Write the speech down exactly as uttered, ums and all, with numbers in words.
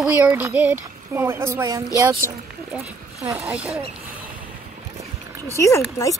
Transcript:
We already did. Oh, wait, that's why I'm. Yeah, yeah. I, I got it. Jeez, he's a nice.